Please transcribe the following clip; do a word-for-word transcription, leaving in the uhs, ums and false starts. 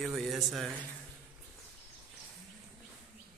ये भाई ऐसा है।